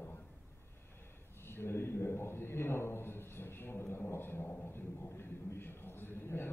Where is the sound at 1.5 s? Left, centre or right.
Left.